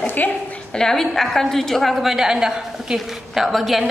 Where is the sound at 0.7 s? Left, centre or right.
Centre.